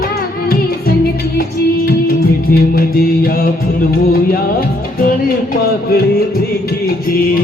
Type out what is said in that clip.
लागली संगतीची. मिठीमध्ये या फुलवूया कळी पाकळी प्रीतीची.